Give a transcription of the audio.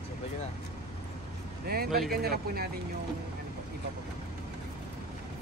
So, pwede na. Then, balikan na lang po natin yung ano po, iba po.